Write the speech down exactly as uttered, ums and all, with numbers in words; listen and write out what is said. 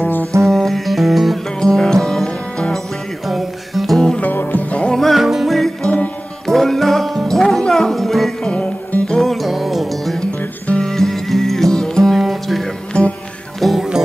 See, Lord, I'm on my way home. Oh Lord, on my way home. Oh Lord, on my way home. Oh Lord, let me see. Lord, you want to help me. Oh Lord.